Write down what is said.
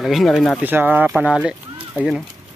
Lagay na rin natin sa panali. Ayun oh.